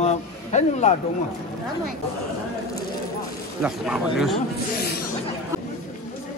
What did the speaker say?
还能拉动吗？来，麻烦你。